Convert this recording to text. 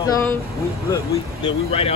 So we right out.